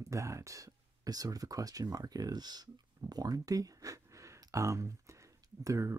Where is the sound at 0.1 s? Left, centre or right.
Right.